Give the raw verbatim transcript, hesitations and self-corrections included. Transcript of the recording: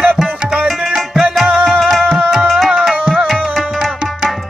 پښتانه یو کنا.